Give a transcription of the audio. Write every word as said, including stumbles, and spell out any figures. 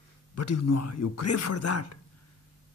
But you know, you crave for that.